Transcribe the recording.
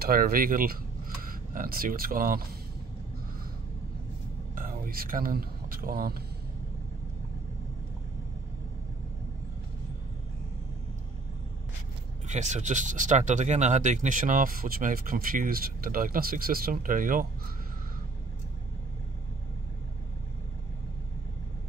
Entire vehicle and see what's going on. Are we scanning? What's going on? Okay, so just start that again. I had the ignition off, which may have confused the diagnostic system. There you go.